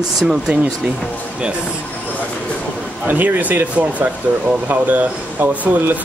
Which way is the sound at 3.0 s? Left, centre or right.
Right.